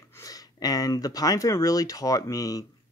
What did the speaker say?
And the Pinefin really taught me